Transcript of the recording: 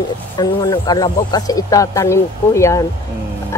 Ano ng kalabaw kasi itatanim ko yan.